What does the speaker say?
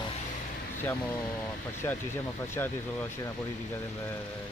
Ci siamo affacciati sulla scena politica del